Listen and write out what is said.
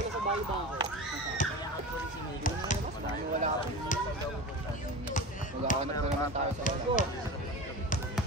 Sa volleyball ko. Wala ako. Maghahanap na naman tayo sa wala.